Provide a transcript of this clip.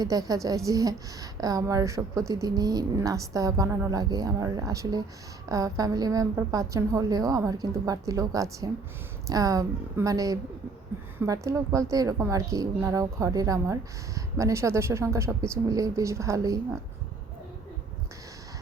দেখা যায় যে আমার সব প্রতিদিনই নাস্তা বানানো লাগে। আমার আসলে ফ্যামিলি মেম্বার ৫ জন হলেও আমার কিন্তু বাড়তি লোক আছে। মানে বাড়তি লোক বলতে এরকম আর কি, ওনারাও ঘরের আমার, মানে সদস্য সংখ্যা সব কিছু মিলিয়ে বেশ ভালোই।